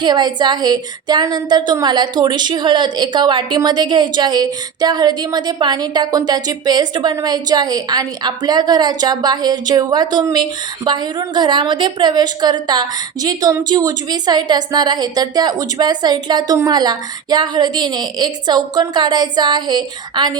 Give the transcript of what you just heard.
ठेवायचा आहे. त्यानंतर तुम्हाला थोडीशी हळद एका वाटीमध्ये घ्यायची आहे. त्या हळदीमध्ये पाणी टाकून त्याची पेस्ट बनवायची आहे आणि आपल्या घराच्या बाहेर जेव्हा तुम्ही बाहेरून घरामध्ये प्रवेश करता, जी तुमची उजवी साईड असणार आहे, तर त्या उजव्या साईडला तुम्हाला या हळदीने एक चौकोन काढायचा आहे आणि.